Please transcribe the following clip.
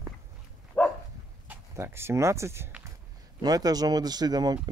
Так, 17. Но это уже мы дошли до